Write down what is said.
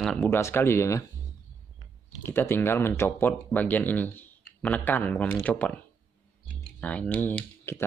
Sangat mudah sekali ya. Kita tinggal mencopot bagian ini, menekan bukan mencopot. Nah, ini kita